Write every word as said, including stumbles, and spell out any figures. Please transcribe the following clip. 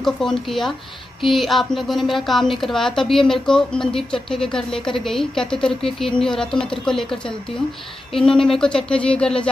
को फ़ोन किया कि आप लोगों ने मेरा काम नहीं करवाया। तभी ये मेरे को मनदीप चट्ठे के घर लेकर गई। कहते तेरे को यकीन नहीं हो रहा तो मैं तेरे को लेकर चलती हूँ। इन्होंने मेरे को चट्ठे जी के घर ले।